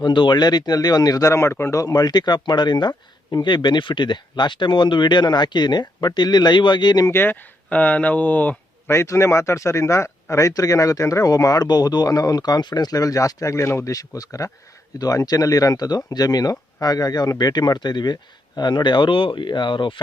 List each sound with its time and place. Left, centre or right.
0.0 s speech: left
1.8 s speech: left
7.1 s speech: left
8.9 s speech: left